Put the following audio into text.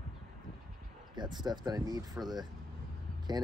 Got stuff that I need for the